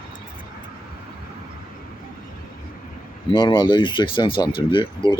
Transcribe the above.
Normalde 180 santimdi. Burada.